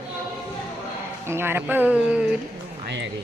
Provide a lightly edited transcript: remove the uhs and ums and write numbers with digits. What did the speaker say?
મારા પર. અહીંયા.